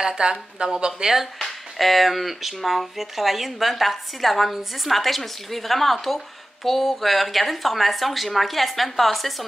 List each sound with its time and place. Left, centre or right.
0.0 s speech: centre
1.1 s speech: centre